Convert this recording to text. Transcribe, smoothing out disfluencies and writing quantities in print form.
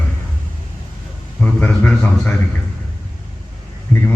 നമുക്ക് പരസ്പരം സംസാരിക്കാം. എനിക്ക്.